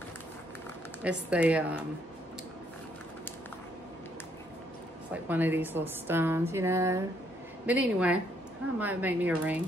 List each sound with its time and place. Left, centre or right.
1.0 s speech: centre
5.3 s a woman's voice: centre